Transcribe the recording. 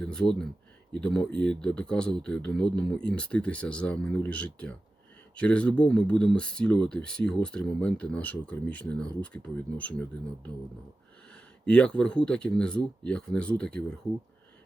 З одним і доказувати один одному і мститися за минулі життя. Через любов ми будемо зцілювати всі гострі моменти нашої кармічної нагрузки по відношенню один до одного. І як вверху, так і внизу, як внизу, так і вверху.